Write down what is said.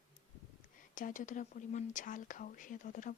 যার যতটা পরিমাণ ঝাল খাও সে ততটা।